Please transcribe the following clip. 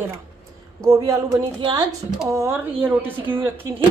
गोभी आलू बनी थी आज और ये रोटी सिकी हुई रखी थी।